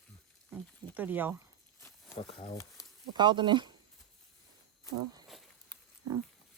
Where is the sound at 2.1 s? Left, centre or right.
Left.